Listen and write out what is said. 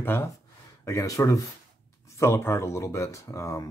Path. Again, it sort of fell apart a little bit.